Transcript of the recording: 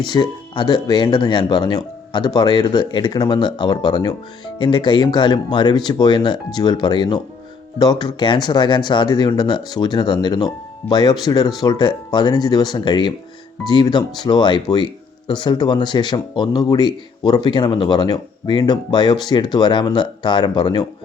അത് വേണ്ടെന്ന് ഞാൻ പറഞ്ഞു. അത് പറയരുത്, എടുക്കണമെന്ന് അവർ പറഞ്ഞു. എൻ്റെ കൈയും കാലും മരവിച്ചു പോയെന്ന് ജുവൽ പറയുന്നു. ഡോക്ടർ ക്യാൻസർ ആകാൻ സാധ്യതയുണ്ടെന്ന് സൂചന തന്നിരുന്നു. ബയോപ്സിയുടെ റിസൾട്ട് 15 ദിവസം കഴിയും. ജീവിതം സ്ലോ ആയിപ്പോയി. റിസൾട്ട് വന്ന ശേഷം ഒന്നുകൂടി ഉറപ്പിക്കണമെന്ന് പറഞ്ഞു. വീണ്ടും ബയോപ്സി എടുത്തു വരാമെന്ന് താരം പറഞ്ഞു.